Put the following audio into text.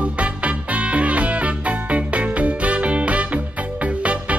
(no speech)